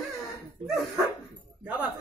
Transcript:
क्या बात.